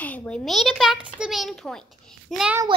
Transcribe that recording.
Okay, we made it back to the main point. Now